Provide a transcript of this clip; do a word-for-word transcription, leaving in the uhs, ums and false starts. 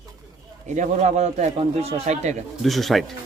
এটা পড়বো আপাতত এখন দুইশো ষাট টাকা। দুশো ষাট।